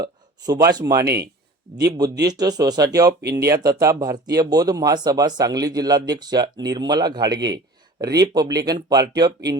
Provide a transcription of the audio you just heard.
Subhash Mane, the Buddhist Society of India तथा भारतीय बौद्ध महासभा सांगली जिल्हाध्यक्ष निर्मला घाडगे, Republican party of India.